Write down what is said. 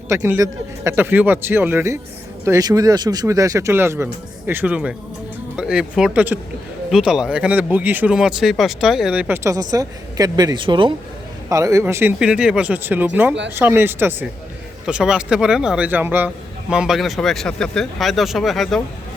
একটা কিনলে একটা ফ্রিও পাচ্ছি অলরেডি। তো এই সুবিধা সুযোগ সুবিধা এসে চলে আসবেন এই শোরুমে। এই ফ্লোরটা হচ্ছে দোতলা, এখানে বুগি শোরুম আছে এই পাশটায়, এর এই পাশটা আছে ক্যাডবেরি শোরুম, আর এই পাশে ইনফিনিটি, এই পাশে হচ্ছে লুবনন, সামনে ইস্টাসি। তো সবাই আসতে পারেন। আর এই যে আমরা মাম বাগিনা সবাই একসাথে, হাই দাও সবাই, হাই দাও।